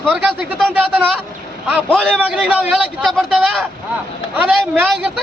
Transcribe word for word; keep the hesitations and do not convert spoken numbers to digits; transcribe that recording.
ಸ್ವರ್ಗ ಸಿಗ್ತದೆ ಅಂತ ಹೇಳ್ತಾನ. ಆ ಬೋಳಿ ಮಗನಿಗೆ ನಾವು ಹೇಳಕ್ ಇಚ್ಛೆ ಪಡ್ತೇವೆ, ಅದೇ ಮ್ಯಾಗಿರ್ತ.